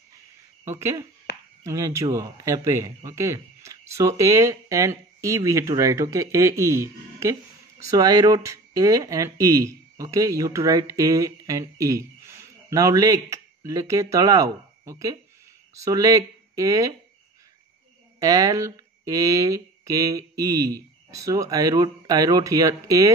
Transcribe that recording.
Okay, અહીંયા જુઓ, F A. Okay, so A and E we have to write. Okay, A E. Okay, so I wrote A and E. Okay, you have to write A and E. Now lake, lake તળાવ. Okay, so lake, A L A K E. So I wrote here A.